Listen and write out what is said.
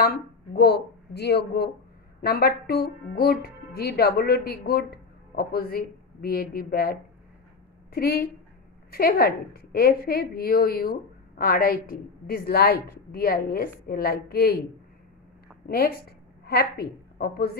Go, G O go. Number 2, good, G O O D good, opposite B A D bad. 3, favourite, F A V O U R I T, dislike, D I S L I K E. Next, happy, opposite.